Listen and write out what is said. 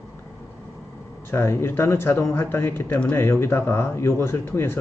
자, 일단은 자동 할당했기 때문에 여기다가 이것을 통해서.